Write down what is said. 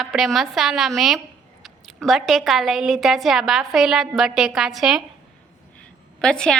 આપણે મસાલા મેં બટેકા લઈ લીધા છે. આ બાફેલા જ બટેકા છે. પછી.